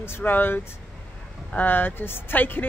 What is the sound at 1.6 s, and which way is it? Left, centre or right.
Speech, left.